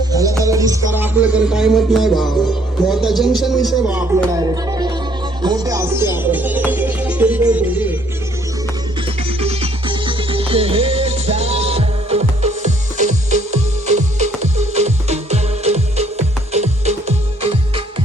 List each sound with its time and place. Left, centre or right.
0.1 s music: centre
9.4 s music: right